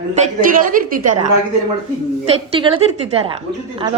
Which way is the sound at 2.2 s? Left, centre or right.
Centre.